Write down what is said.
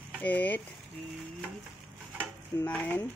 8 9.